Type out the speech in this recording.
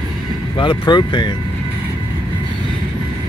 A lot of propane.